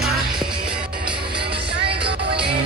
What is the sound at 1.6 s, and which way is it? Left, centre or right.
Music, right.